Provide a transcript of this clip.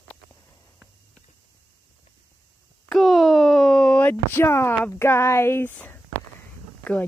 Good job, guys. Good.